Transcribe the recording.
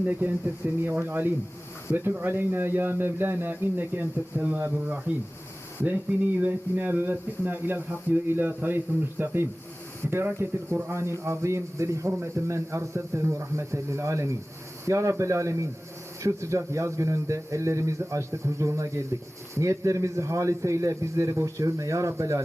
İnneke entes semi'ul alim. Ve tub aleyna ya Mevlana inneke entet tevvabur rahim. Vehdini vehdina ve veffikna ilel hakki ve ila tariqin müstakim. Bi bereketil Kur'anil azim ve bi hurmeti men erseltehu rahmeten lil alemin. Ya Rabbel alemin, şu sıcak yaz gününde ellerimizi açtık, huzuruna geldik. Niyetlerimizi halis eyle, bizleri boş çevirme ya Rabbel alemin.